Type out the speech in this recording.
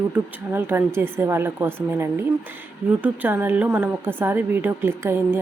YouTube channel run చేసే వాళ్ళ కోసమేనండి. YouTube ఛానల్లో మనం ఒక్కసారి వీడియో క్లిక్ అయింది.